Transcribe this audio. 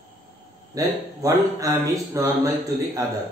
Then one arm is normal to the other.